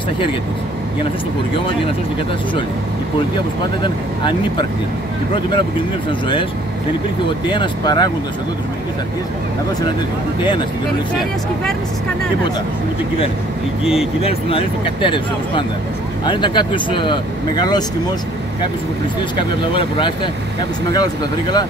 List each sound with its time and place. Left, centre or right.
3.8 s speech: centre
7.4 s speech: centre
14.2 s speech: left
19.7 s speech: left